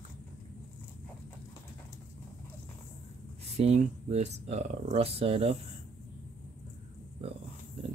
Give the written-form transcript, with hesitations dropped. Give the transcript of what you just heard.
Same with rust side up. Well, I'm gonna